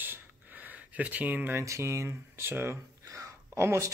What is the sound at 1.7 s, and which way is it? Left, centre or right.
Speech, right.